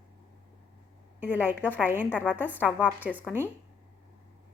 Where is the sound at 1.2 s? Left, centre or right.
Centre.